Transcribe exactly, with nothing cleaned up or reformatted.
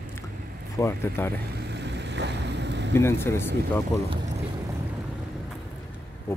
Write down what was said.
Foarte tare. Bineînțeles, uite acolo. O